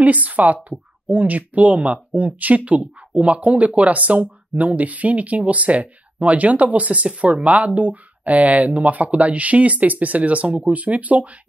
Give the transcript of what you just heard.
Fato, um diploma, um título, uma condecoração não define quem você é. Não adianta você ser formado numa faculdade X, ter especialização no curso Y.